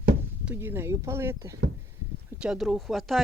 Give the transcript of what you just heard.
Тоді нею палити. Хоча дров хватає.